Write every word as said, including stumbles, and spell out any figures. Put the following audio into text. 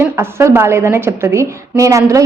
అస్సలు బాగాలేదనే చెప్తుంది. నేను అందులో.